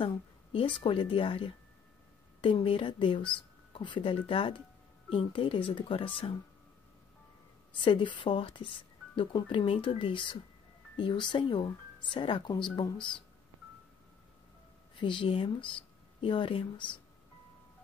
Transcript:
E escolha diária. Temer a Deus com fidelidade e inteireza de coração. Sede fortes no cumprimento disso, e o Senhor será com os bons. Vigiemos e oremos.